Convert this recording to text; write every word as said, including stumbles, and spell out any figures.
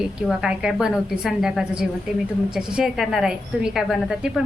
किंवा काय काय बनवते संध्याकाळचं जेवण, ते मी तुमच्याशी शेअर करणार आहे. तुम्ही काय बनवता ते पण.